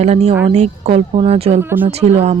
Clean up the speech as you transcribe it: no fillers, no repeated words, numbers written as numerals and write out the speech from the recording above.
মেলা নিয়ে অনেক কল্পনা জল্পনা ছিল।